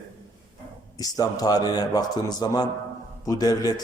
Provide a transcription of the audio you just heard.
İslam tarihine baktığımız zaman bu devlet.